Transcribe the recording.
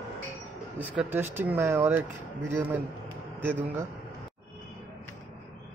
इसका टेस्टिंग मैं और एक वीडियो में दे दूंगा।